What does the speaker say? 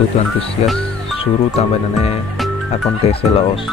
Hotu antusias suru tanba ne'e akontese la'ós.